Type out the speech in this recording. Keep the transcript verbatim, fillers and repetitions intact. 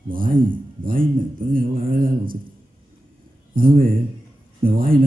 வாய் வாய்மை பாருங்க, எவ்வளோ அழகாக வச்சிருக்கு. ஆகவே இந்த வாய்மை.